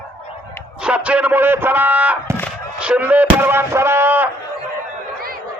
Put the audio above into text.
सचिन मुळे चला, शिंदे पहलवान चला.